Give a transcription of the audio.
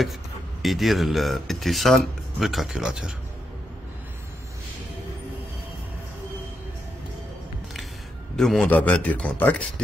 يدير الاتصال بال calculateur. Demande باه دير contact.